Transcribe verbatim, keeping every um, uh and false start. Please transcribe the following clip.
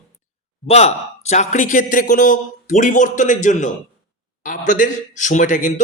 বা চাকরি ক্ষেত্রে কোনো পরিবর্তনের জন্য আপনাদের সময়টা কিন্তু।